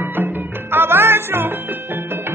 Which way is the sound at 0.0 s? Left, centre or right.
Right.